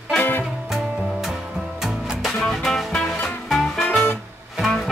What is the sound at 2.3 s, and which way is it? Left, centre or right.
Music, centre.